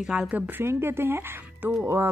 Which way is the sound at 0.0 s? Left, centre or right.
Centre.